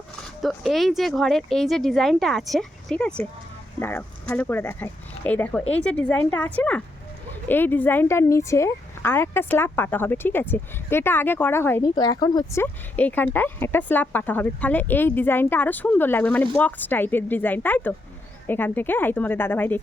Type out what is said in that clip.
তো এই যে ঘরের এই যে ডিজাইনটা আছে, ঠিক আছে, দাঁড়াও ভালো করে দেখাই। এই দেখো, এই যে ডিজাইনটা আছে না, এই ডিজাইনটার নিচে আর একটা স্ল্যাব পাতা হবে, ঠিক আছে। তো এটা আগে করা হয়নি, তো এখন হচ্ছে এইখানটায় একটা স্ল্যাব পাতা হবে, তাহলে এই ডিজাইনটা আরও সুন্দর লাগবে, মানে বক্স টাইপের ডিজাইন, তাই তো? এখান থেকে এই তোমাদের দাদাভাই।